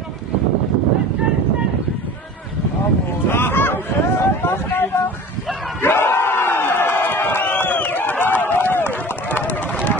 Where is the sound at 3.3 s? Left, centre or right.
Left.